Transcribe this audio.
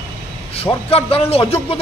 সরকার দাঁড়ালো অযোগ্যদের।